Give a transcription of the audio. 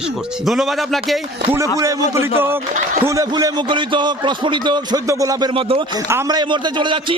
করছি। ধন্যবাদ আপনাকে। ফুলে ফুলে মুকুলিত হোক, ফুলে ফুলে মুকুলিত হোক, প্রস্ফুটিত হোক সদ্য গোলাপের মতো। আমরা এই মুহূর্তে চলে যাচ্ছি।